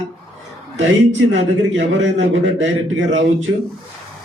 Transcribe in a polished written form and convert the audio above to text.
దయించి నా దగ్గరికి ఎవరైనా కూడా డైరెక్ట్గా రావచ్చు.